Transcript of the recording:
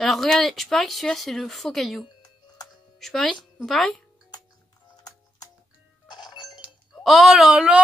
Alors regardez, je parie que celui-là c'est le faux caillou. Je parie? On parie? Oh là là!